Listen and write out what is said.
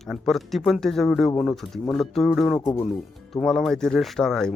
आणि परत ती पण त्याचा व्हिडिओ बनवत होती. म्हणलं, तू व्हिडिओ नको बनवू, तुम्हाला माहिती रेड स्टार आहे.